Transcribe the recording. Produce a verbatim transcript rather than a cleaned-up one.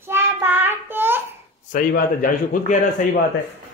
क्या बात है? सही बात है, जांशु खुद कह रहा है सही बात है।